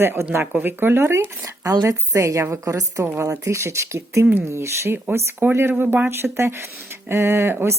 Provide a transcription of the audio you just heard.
Це однакові кольори, але це я використовувала трішечки темніший ось колір, ви бачите. Ось.